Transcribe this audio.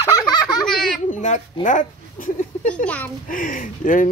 Not, not. Yan. You're